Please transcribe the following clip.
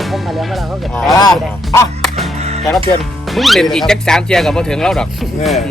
ผมมาแล้วมาแล้วเขาเกิด อ่ะแขกรับเชิญ มึงเล่นอีกจักสามเจียกับบ่ถึงแล้วดอก เออ